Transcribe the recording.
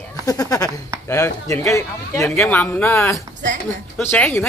Trời ơi, nhìn cái mâm nó sáng nhìn.